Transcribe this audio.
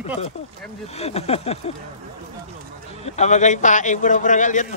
Apakah Pak E pura-pura nggak lihat?